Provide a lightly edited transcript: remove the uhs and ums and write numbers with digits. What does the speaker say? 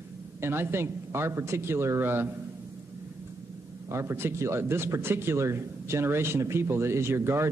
And I think this particular generation of people that is your guardian.